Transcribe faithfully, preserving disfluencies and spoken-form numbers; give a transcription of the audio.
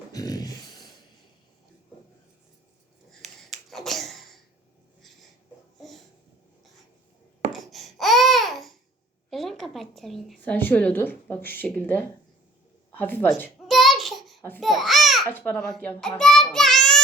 Gözünü kapatacağım yine. Sen şöyle dur. Bak şu şekilde. Hafif aç. Hafif aç. Aç bana bak yap. Ha, tamam.